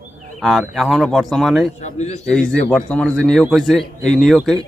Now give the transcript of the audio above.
আর এখনও বর্তমানে এই যে বর্তমানে যে নিয়োগ হয়েছে, এই নিয়োগে।